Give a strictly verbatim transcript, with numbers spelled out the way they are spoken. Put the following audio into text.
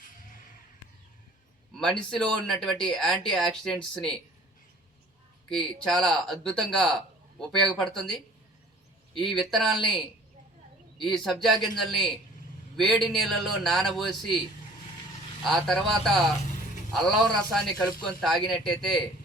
మనిషిలో ఉన్నటువంటి యాంటీ ఆక్సిడెంట్స్ని కి చాలా అద్భుతంగా ఉపయోగపడుతుంది. ఈ విత్తనాల్ని, ఈ సబ్జా గింజల్ని వేడి నీళ్ళలో నానబోసి ఆ తర్వాత అల్లం రసాన్ని కలుపుకొని తాగినట్టయితే.